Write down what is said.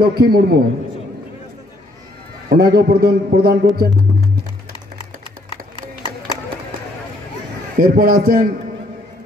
লক্ষ্মী মুর্মু, ওনাকেও প্রদান করছেন। এরপর আছেন।